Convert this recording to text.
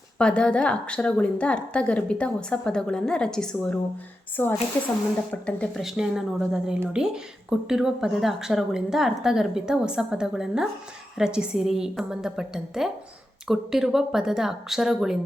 ಪದದ ಅಕ್ಷರಗಳಿಂದ ಅರ್ಥಗರ್ಭಿತ ಹೊಸ ಪದಗಳನ್ನು ರಚಿಸುವರು. ಸೊ ಅದಕ್ಕೆ ಸಂಬಂಧಪಟ್ಟಂತೆ ಪ್ರಶ್ನೆಯನ್ನು ನೋಡೋದಾದರೆ ಇಲ್ಲಿ ನೋಡಿ, ಕೊಟ್ಟಿರುವ ಪದದ ಅಕ್ಷರಗಳಿಂದ ಅರ್ಥಗರ್ಭಿತ ಹೊಸ ಪದಗಳನ್ನು ರಚಿಸಿರಿ. ಸಂಬಂಧಪಟ್ಟಂತೆ ಕೊಟ್ಟಿರುವ ಪದದ ಅಕ್ಷರಗಳಿಂದ.